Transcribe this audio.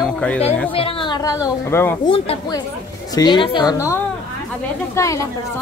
Hemos caído en eso. Ustedes hubieran agarrado juntas, pues. Sí, claro. O no, a veces caen las personas.